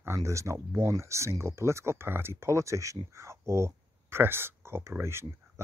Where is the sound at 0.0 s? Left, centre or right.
Right.